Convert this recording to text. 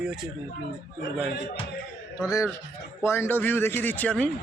হচ্ছে গ্যারান্টি। তোমাদের point of view দেখিয়ে দিচ্ছি আমি।